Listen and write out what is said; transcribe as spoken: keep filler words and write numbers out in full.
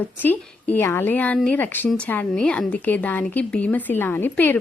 వచ్చి ఈ ఆలయాన్ని రక్షించాడని, అందుకే దానికి భీమశిల అని పేరు.